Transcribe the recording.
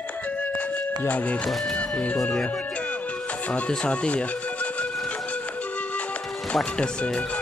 ये आ गया एक और, एक और गया, आते साथ ही गया पट्ट से।